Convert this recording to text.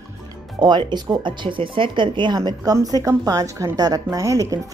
और इसको अच्छे से सेट करके हमें कम से कम 5 घंटा रखना है, लेकिन।